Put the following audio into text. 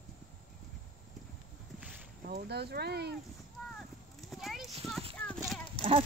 Hold those reins. You already swapped down there.